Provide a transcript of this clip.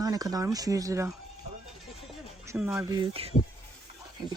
Ne kadarmış? 100 lira. Şunlar büyük.